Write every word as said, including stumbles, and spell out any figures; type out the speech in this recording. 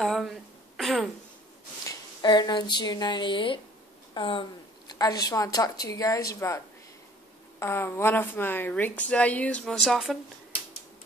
Um, Aaron ninety-eight. Um, I just want to talk to you guys about um, one of my rigs that I use most often.